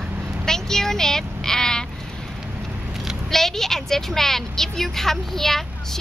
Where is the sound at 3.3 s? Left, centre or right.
Centre.